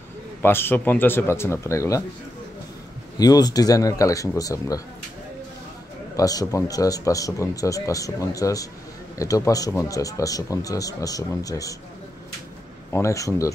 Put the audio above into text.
550-এ পাচ্ছেন আপনারা এগুলা। হিউজ ডিজাইনের কালেকশন করছি আমরা। 550, 550, 550, এটাও 550, 550, 550, অনেক সুন্দর।